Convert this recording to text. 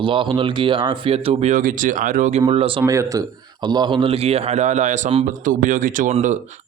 അള്ളാഹു നൽകിയ ആഫിയത്ത് ഉപയോഗിച്ച് ആരോഗ്യമുള്ള സമയത്ത് അള്ളാഹു നൽകിയ ഹലാലായ സമ്പത്ത് ഉപയോഗിച്ചുകൊണ്ട്.